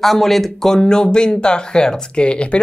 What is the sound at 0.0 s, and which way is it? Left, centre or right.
Speech, centre.